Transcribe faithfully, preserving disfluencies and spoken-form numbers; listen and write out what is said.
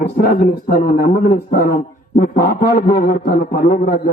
విశ్రాంతినిస్తాను, నెమ్మదినిస్తాను, మీ పాపాలు పోగొడతాను, పరలోక రాజ్యాన్ని.